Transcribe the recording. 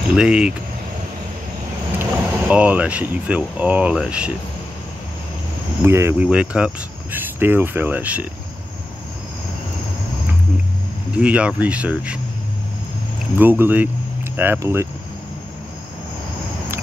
Leg, all that shit. You feel all that shit. We wear cups, still feel that shit. Do y'all research. Google it, Apple it.